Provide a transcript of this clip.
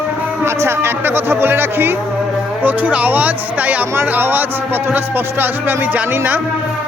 আচ্ছা, একটা কথা বলে রাখি, প্রচুর আওয়াজ, তাই আমার আওয়াজ কতটা স্পষ্ট আসবে আমি জানি না।